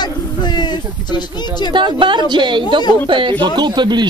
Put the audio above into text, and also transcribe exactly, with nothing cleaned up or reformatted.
Tak bardziej, do kupy. Do kupy bliżej.